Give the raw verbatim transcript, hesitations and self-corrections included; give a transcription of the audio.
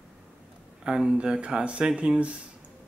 And card settings.